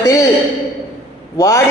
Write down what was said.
வாடி.